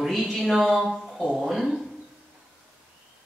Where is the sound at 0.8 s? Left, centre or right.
Centre.